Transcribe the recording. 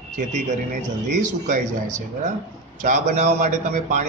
જેથી કરીને જલ્દી સુકાઈ જાય છે, બરાબર? ચા બનાવવા માટે તમે પાણી.